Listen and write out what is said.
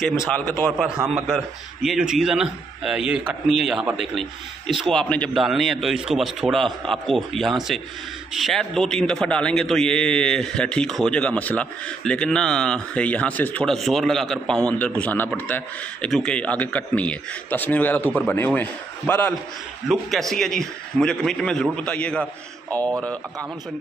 कि मिसाल के तौर पर हम अगर ये जो चीज़ है ना, ये कटनी है, यहाँ पर देख लें, इसको आपने जब डालनी है तो इसको बस थोड़ा आपको यहाँ से शायद 2-3 दफ़ा डालेंगे तो ये ठीक हो जाएगा मसला, लेकिन ना यहाँ से थोड़ा ज़ोर लगाकर पाँव अंदर घुसाना पड़ता है क्योंकि आगे कट नहीं है। तस्मे वगैरह तो ऊपर बने हुए हैं। बहरहाल लुक कैसी है जी, मुझे कमेंट में ज़रूर बताइएगा। और 5100।